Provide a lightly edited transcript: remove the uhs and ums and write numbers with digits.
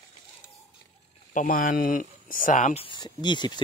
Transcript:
ประมาณ 20